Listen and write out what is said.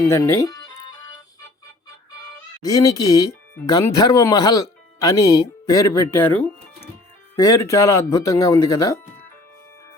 ఉందండి. దీనికి గంధర్వ మహల్ అని పేరు పెట్టారు. పేరు చాలా అద్భుతంగా ఉంది కదా.